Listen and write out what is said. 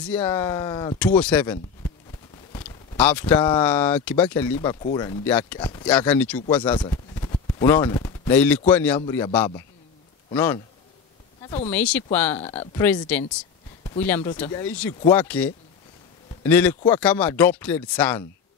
Kuanzia 207 after Kibaki aliiba kura ndiye akanichukua sasa, unaona, na ilikuwa ni amri ya baba, unaona. Sasa umeishi kwa President William Ruto? Sijaishi kwake, nilikuwa kama adopted son.